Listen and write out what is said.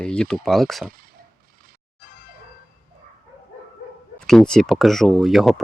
YouTube Alexa. В кінці покажу його.